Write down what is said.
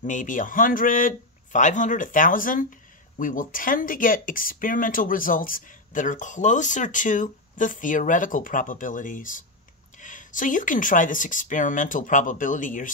maybe 100, 500, 1,000, we will tend to get experimental results that are closer to the theoretical probabilities. So you can try this experimental probability yourself.